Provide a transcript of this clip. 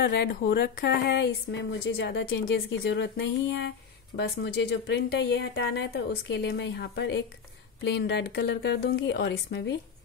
Red हो रखा है, इसमें मुझे ज़्यादा चेंजेस की ज़रूरत नहीं है, बस मुझे जो प्रिंट है ये हटाना है। तो उसके लिए मैं यहाँ पर एक plane red colour कर दूंगी और इसमें भी।